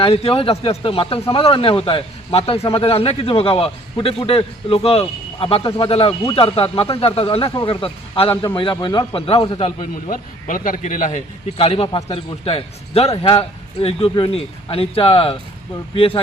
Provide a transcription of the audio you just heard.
आणि तेव्हा जास्तीत जास्त मातंग समाजावर अन्याय होत आहे. मातंग समाजाने अन्याय किती भोगावा? कुठे कुठे लोक मातंग समाजाला गू चारतात, मातंग चारतात, अन्याय करतात. आज आमच्या महिला बहिणीवर, 15 वर्षाच्या अल्पवयीन मुलीवर बलात्कार केलेला आहे. ही काळीमा फासणारी गोष्ट आहे. जर ह्या SDOPOनी आणि च्या PSI.